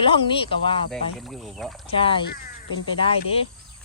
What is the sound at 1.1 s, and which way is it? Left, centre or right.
Speech, centre.